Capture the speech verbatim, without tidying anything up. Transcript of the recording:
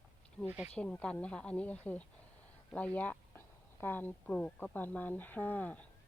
นี่ก็เช่นกันนะคะ อันนี้ก็คือ ระยะ การปลูกก็ประมาณห้า